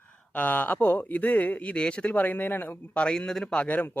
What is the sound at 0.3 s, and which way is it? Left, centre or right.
Speech, left.